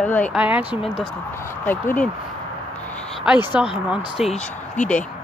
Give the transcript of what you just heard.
Like, I actually met Dustin. Like, we didn't. I saw him on stage, V-Day.